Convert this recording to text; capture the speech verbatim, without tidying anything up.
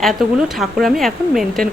এতগুলো ঠাকুর আমি এখন মেনটেন।